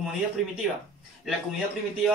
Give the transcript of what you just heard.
Comunidad primitiva. La comunidad primitiva.